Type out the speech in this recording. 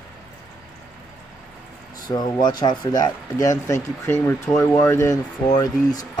So watch out for that. Again, thank you, Kramer Toy Warden, for these